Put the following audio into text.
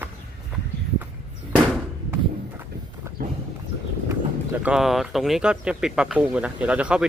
แล้วก็ตรงนี้ก็จะปิดปรับปรุงอยู่นะ เดี๋ยวเราจะเข้าไป